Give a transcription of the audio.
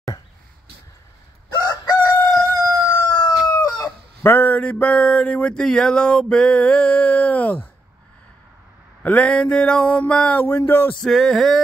Birdie, birdie with the yellow bill. I landed on my windowsill.